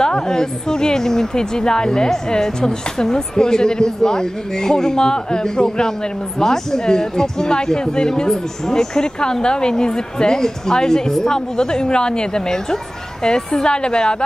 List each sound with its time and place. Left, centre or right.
0.0 s a woman's voice: left